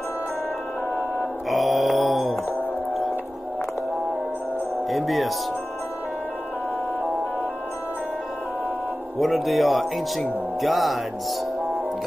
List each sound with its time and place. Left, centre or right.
1.5 s mantra: centre
4.8 s music: centre
9.2 s a man's voice: centre